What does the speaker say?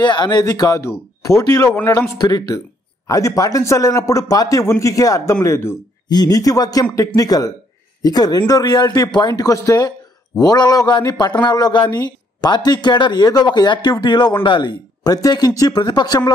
అనేది కాదు, పోటీలో ఉండడం స్పిరిట్. అది పాటించలేనప్పుడు పార్టీ ఉనికికే అర్థం లేదు. ఈ నీతి వాక్యం టెక్నికల్. ఇక రెండో రియాలిటీ పాయింట్కొస్తే ఊళ్ళలో గాని పట్టణాల్లో గాని పార్టీ కేడర్ ఏదో ఒక యాక్టివిటీలో ఉండాలి. ప్రత్యేకించి ప్రతిపక్షంలో.